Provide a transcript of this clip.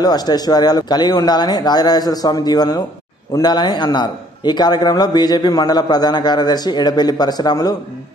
అష్టైశ్వర్యాలు కలిగి ఉండాలని, రాజరాజేశ్వర స్వామి దీవెనలు ఉండాలని అన్నారు. ఈ కార్యక్రమంలో బీజేపీ మండల ప్రధాన కార్యదర్శి ఎడపల్లి పరశురాములు,